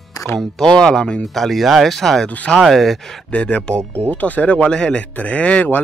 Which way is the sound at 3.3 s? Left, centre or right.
Left.